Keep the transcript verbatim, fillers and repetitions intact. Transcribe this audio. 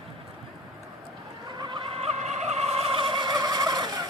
(no speech)